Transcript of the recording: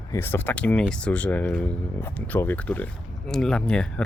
Jest to w takim miejscu, że człowiek, który dla mnie